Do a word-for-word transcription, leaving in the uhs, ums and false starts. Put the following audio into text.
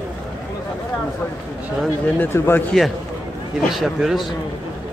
Şu an Cennetül Baki'ye giriş yapıyoruz.